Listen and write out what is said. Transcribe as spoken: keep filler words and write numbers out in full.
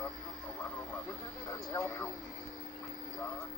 Did you get any L P?